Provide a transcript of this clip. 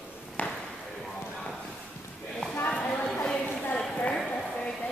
Good job. I like how you use that a curve. That's very good.